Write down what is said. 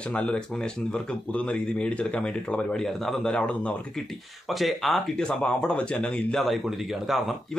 നല്ലൊരു എക്സ്പ്ലനേഷൻ ഇവർക്ക് ഉതകുന്ന രീതി മേടിച്ചെടുക്കാൻ വേണ്ടിയിട്ടുള്ള പരിപാടിയായിരുന്നു. അതെന്തായാലും അവിടെ നിന്ന് അവർക്ക് കിട്ടി. പക്ഷേ ആ കിട്ടിയ സംഭവം അവിടെ വെച്ച് തന്നെ അങ്ങ് ഇല്ലാതായിക്കൊണ്ടിരിക്കുകയാണ്. കാരണം ഇവർ